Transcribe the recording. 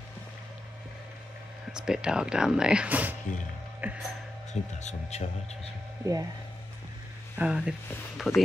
It's a bit dark down there. Yeah. I think that's on charge, isn't it? Yeah. Oh, they've put the